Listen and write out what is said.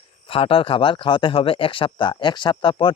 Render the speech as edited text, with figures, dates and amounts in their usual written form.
ফাটার খাবার খাওয়াতে হবে এক সপ্তাহ। এক সপ্তাহ পর।